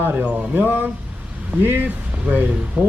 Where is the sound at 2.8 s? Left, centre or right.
Centre.